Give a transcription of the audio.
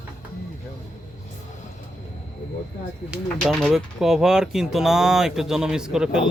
দারুণভাবে কভার, কিন্তু না, একটুর জন্য মিস করে ফেললেন।